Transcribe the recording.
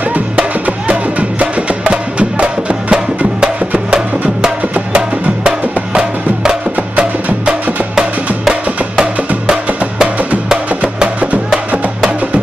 (no speech)